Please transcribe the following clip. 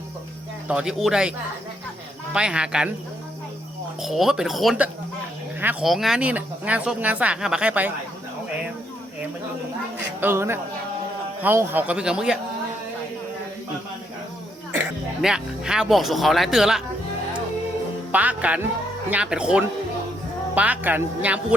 ต่อตี้อู้ได้ ไปหากั๋น ขอหื้อเป๋นคนเต๊อะ หาของงานนี่นะ งานศพงานซาก หาบ่ใค่ไป เออนะ เฮาก็เป๋นกั๋นเมื่อกี้ เนี่ย หาบอกสู่เขาหลายเตื้อละ ปะกั๋นยามเป๋นคน ปะกั๋นยามอู้